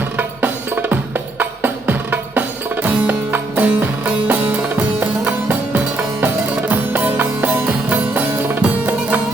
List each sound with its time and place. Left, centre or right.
0.2 s music: right